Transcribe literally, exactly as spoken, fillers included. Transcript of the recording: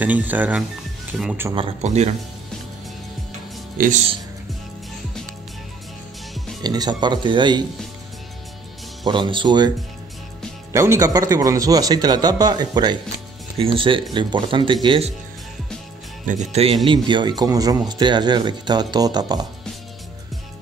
En Instagram, que muchos me respondieron, es en esa parte de ahí por donde sube. La única parte por donde sube aceite a la tapa es por ahí. Fíjense lo importante que es de que esté bien limpio y como yo mostré ayer de que estaba todo tapado.